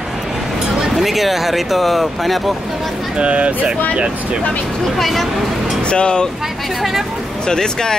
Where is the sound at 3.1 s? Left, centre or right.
Right.